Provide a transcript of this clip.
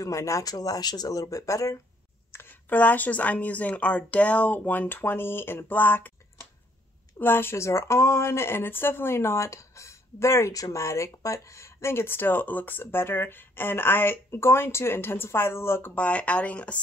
My natural lashes a little bit better. For lashes, I'm using Ardell 120 in black. Lashes are on, and it's definitely not very dramatic, but I think it still looks better. And I'm going to intensify the look by adding